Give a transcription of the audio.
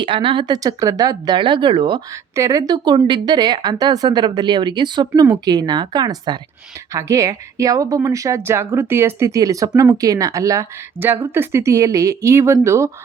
ಅನಾಹತ ಚಕ್ರದ ದಳಗಳು ತೆರೆದುಕೊಂಡಿದ್ದರೆ ಅಂತಹ ಸಂದರ್ಭದಲ್ಲಿ ಅವರಿಗೆ ಸ್ವಪ್ನಮುಖೇನ ಕಾಣಿಸ್ತಾರೆ. ಹಾಗೆ ಯಾವೊಬ್ಬ ಮನುಷ್ಯ ಜಾಗೃತಿಯ ಸ್ಥಿತಿಯಲ್ಲಿ, ಸ್ವಪ್ನಮುಖೇನ ಅಲ್ಲ, ಜಾಗೃತ ಸ್ಥಿತಿಯಲ್ಲಿ ಈ ಒಂದು